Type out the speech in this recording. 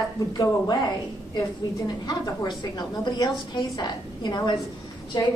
Would go away if we didn't have the horse signal. Nobody else pays that. You know, as Jay